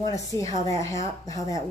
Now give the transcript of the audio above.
Want to see how that